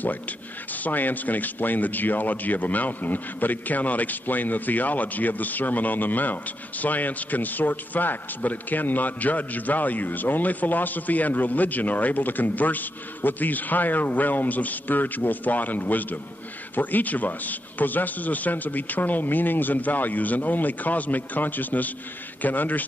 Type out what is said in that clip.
Conflict. Science can explain the geology of a mountain, but it cannot explain the theology of the Sermon on the Mount. Science can sort facts, but it cannot judge values. Only philosophy and religion are able to converse with these higher realms of spiritual thought and wisdom. For each of us possesses a sense of eternal meanings and values, and only cosmic consciousness can understand.